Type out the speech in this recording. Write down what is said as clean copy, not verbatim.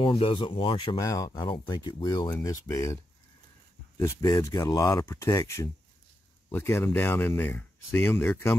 Storm doesn't wash them out. I don't think it will in this bed. This bed's got a lot of protection. Look at them down in there. See them? They're coming.